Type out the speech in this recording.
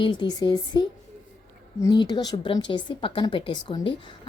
నీళ్ళు తీసేసి నీట్గా శుభ్రం చేసి పక్కన పెట్టేసుకోండి.